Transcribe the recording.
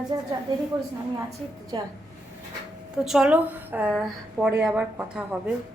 যা যা, দেরি করিস না, আমি আছি, যা। তো চলো, পরে আবার কথা হবে।